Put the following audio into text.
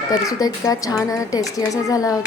तरीसुद्धा इतका छान टेस्टी असा झाला होता.